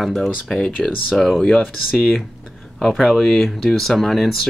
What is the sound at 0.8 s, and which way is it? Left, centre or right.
Speech, centre.